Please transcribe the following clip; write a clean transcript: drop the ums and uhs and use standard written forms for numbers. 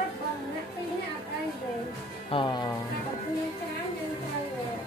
បើម្នាក់ពីរនាក់អត់អីទេ អូ តែបើគ្នាច្រើនយើងត្រូវ។